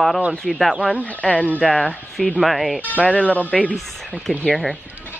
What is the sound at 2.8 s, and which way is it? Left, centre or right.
Speech, left.